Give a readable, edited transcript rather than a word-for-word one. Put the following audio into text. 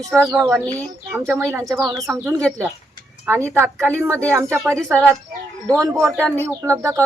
विश्वास भावांनी आमच्या महिलांच्या भावना समजून घेतल्या आणि तात्कालीनमध्ये आमच्या परिसरात 2 बोर त्यांनी उपलब्ध.